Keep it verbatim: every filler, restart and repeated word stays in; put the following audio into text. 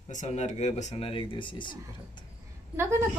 बसवणार ग, बसवणार एक दिवस एसी घरात. नको नको.